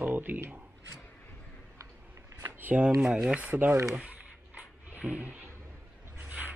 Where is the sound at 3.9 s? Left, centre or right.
Right.